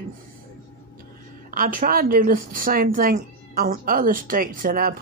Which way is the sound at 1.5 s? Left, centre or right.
Right.